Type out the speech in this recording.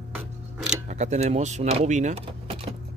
Acá tenemos una bobina.